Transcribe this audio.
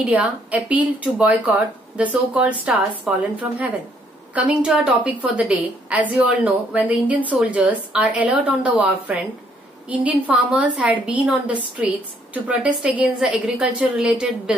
Media appealed to boycott the so-called stars fallen from heaven. Coming to our topic for the day, as you all know, when the Indian soldiers are alert on the war front, Indian farmers had been on the streets to protest against the agriculture-related bill.